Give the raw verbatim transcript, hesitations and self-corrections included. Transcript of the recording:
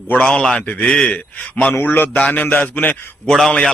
గుడాం లాంటిది. మన ఊళ్ళో ధాన్యం దాచుకునే గుడాం.